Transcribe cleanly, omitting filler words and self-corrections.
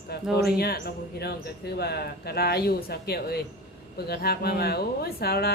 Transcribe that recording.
ก็ขออนุญาตเนาะพี่น้องก็คือว่ากะลาอยู่สาวแก้วเอ้ยเพิ่นก็ทักมาว่าโอ้ยสาวลา